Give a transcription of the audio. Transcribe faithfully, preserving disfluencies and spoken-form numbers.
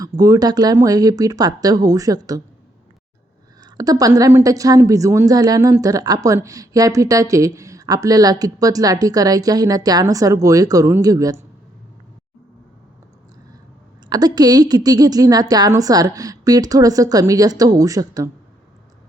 गूळ टाकल्यामुळे हे पीठ पातळ होऊ शकतं. आता पंधरा मिनटं छान भिजवून झाल्यानंतर आपण ह्या पिठाचे आपल्याला कितपत लाटी करायची आहे ना त्यानुसार गोळे करून घेऊयात. आता केळी किती घेतली ना त्यानुसार पीठ थोडंसं कमी जास्त होऊ शकतं.